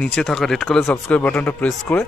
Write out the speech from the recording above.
নিচে থাকা red colour subscribe বাটনটা প্রেস করে।